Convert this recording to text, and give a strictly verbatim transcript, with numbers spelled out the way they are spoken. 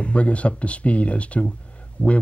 Bring us up to speed as to where